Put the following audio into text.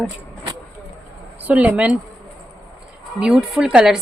So lemon, beautiful colour.